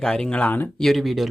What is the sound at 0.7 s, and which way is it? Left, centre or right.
Speech, centre.